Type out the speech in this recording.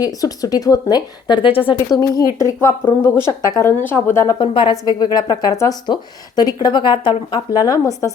सुटसुटीत होत नाही. तर त्याच्यासाठी तुम्ही ही ट्रिक वापरून बघू शकता, कारण साबुदाणा पण बऱ्याच वेगवेगळ्या प्रकारचा असतो. तर इकडं बघा, आता आपला ना मस्त.